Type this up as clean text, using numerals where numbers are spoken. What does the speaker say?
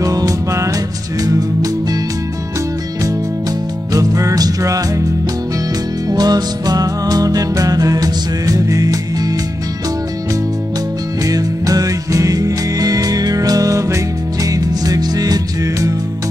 Gold mines too. The first strike was found in Bannack City in the year of 1862.